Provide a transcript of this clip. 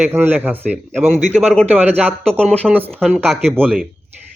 এখানে লেখা আছে। এবং দ্বিতীয়বার করতে পারে যে আত্মকর্মসংস্থান কাকে বলে।